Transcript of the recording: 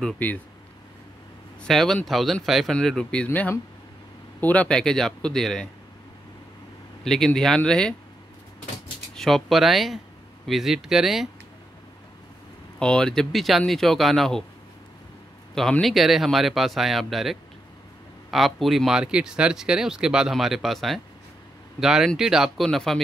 Rupees, 7500 rupees में हम पूरा पैकेज आपको दे रहे हैं। लेकिन ध्यान रहे, शॉप पर आएँ, विज़िट करें, और जब भी चांदनी चौक आना हो तो हम नहीं कह रहे हमारे पास आएँ आप डायरेक्ट, आप पूरी मार्केट सर्च करें, उसके बाद हमारे पास आएँ। गारंटीड आपको नफ़ा।